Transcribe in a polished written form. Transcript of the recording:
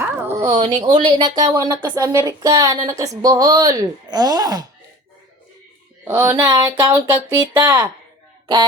Oo, ning uli na ka, wa na ka sa Amerika, na ka sa Bohol. Eh. Oh, na kaon kag pita.